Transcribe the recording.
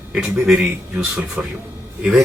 It will be very useful for you. ఇవే.